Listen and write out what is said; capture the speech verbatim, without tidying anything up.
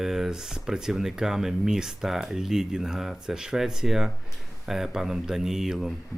З працівниками міста Лідінга, це Швеція, паном Даніїлом.